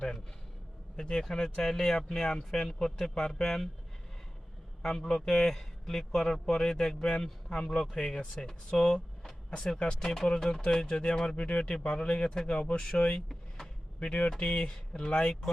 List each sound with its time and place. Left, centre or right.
0.9 s a man's voice: left
4.8 s a man's voice: centre